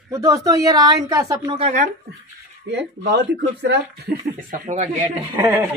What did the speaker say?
तो दोस्तों ये रहा इनका सपनों का घर, ये बहुत ही खूबसूरत सपनों का गेट है।